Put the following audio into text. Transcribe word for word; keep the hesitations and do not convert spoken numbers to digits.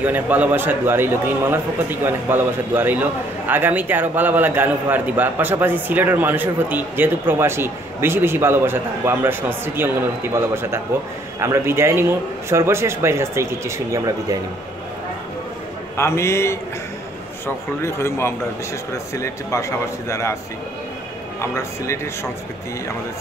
অনেক ভালোবাসা দোয়া রইল, গ্রিন বাংলার পক্ষ থেকে অনেক ভালোবাসা দোয়া রইল। আগামীতে আরও ভালো ভালো গান উপহার দিবা। পাশাপাশি সিলেটের মানুষের প্রতি যেহেতু প্রবাসী বেশি বেশি ভালোবাসা থাকবো, আমরা সংস্কৃতি অঙ্গনের প্রতি ভালোবাসা থাকবো। আমরা বিদায় নিব। সর্বশেষ বাইরের কাছ থেকে কিছু শুনি আমরা বিদায় নিব। আমি সকলেরই হইব, আমরা বিশেষ করে সিলেট ভাষাভাষী যারা আছি, আমরা সিলেটের সংস্কৃতি, আমাদের।